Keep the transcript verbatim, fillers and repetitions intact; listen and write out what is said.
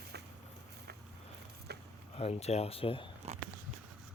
Ancha yaxshi.